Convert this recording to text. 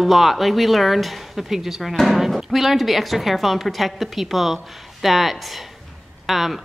A lot, like we learned, the pig just ran outside. We learned to be extra careful and protect the people that